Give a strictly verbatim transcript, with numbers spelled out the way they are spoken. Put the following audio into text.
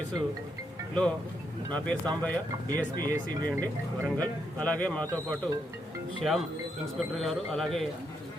కేసులో నా పేరు సాంబయ్య, డిఎస్పి ఏసీబీ అండి, వరంగల్. అలాగే మాతో పాటు శ్యామ్ ఇన్స్పెక్టర్ గారు, అలాగే.